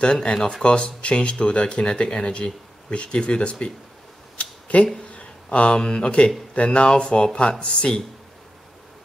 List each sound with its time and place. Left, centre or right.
0.0 s speech: left
4.4 s a sound: left
5.1 s speech: left